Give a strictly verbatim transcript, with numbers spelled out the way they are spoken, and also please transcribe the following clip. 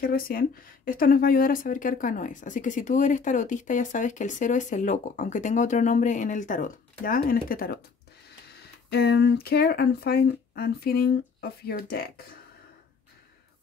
Recién, esto nos va a ayudar a saber qué arcano es. Así que si tú eres tarotista ya sabes que el cero es el loco, aunque tenga otro nombre en el tarot, ¿ya? En este tarot. Um, care and find and feeling of your deck.